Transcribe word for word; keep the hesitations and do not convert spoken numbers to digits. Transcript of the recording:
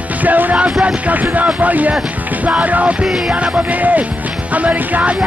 Się razem kasy na wojnie zarobi Arabowie, Amerykanie.